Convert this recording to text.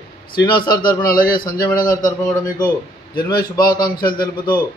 Srinivas sir తరపున అలాగే Sanjay madam గారి తరపున కూడా మీకు జన్మదిన శుభాకాంక్షలు తెలుపుతూ.